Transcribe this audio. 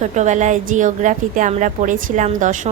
ছোটোবেলায় জিওগ্রাফিতে আমরা পড়েছিলাম দশম।